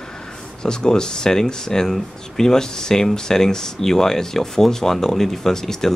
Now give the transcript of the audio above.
So let's go with settings, and it's pretty much the same settings UI as your phone's one. The only difference is the